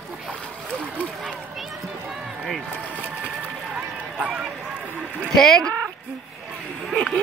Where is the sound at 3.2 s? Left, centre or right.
Centre.